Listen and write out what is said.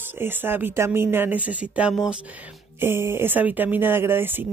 Esa vitamina, necesitamos esa vitamina de agradecimiento.